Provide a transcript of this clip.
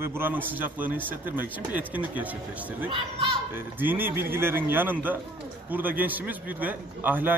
Ve buranın sıcaklığını hissettirmek için bir etkinlik gerçekleştirdik. Dini bilgilerin yanında burada gençliğimiz bir de ahlaki.